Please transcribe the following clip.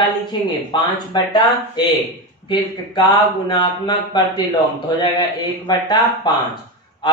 लिखेंगे 5/1, फिर का गुणात्मक प्रतिलोम तो हो जाएगा 1/5।